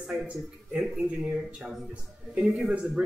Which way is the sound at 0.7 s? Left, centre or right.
Centre.